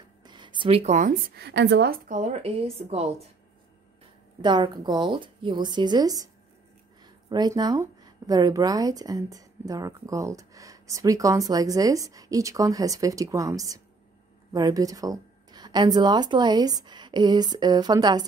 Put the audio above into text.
Three cones. And the last color is gold. Dark gold. You will see this right now. Very bright and dark gold. Three cones like this. Each cone has 50 grams. Very beautiful. And the last lace is fantastic.